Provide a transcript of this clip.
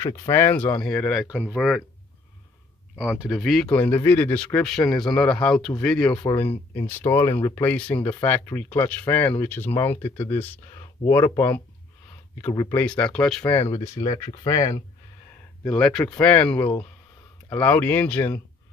Electric fans on here that I convert onto the vehicle. In the video description is another how-to video for installing, replacing the factory clutch fan, which is mounted to this water pump. You could replace that clutch fan with this electric fan. The electric fan will allow the engine